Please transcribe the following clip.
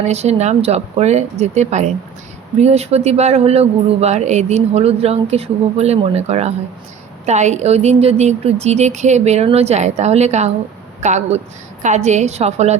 গণেশের নাম জপ করে যেতে পারেন। বৃহস্পতিবার হলো গুরুবার, এই দিন হলুদ রঙকে শুভ বলে মনে করা হয়। তাই ওই দিন যদি একটু জিরে খেয়ে বেরোনো যায় তাহলে কাজে সফলতা।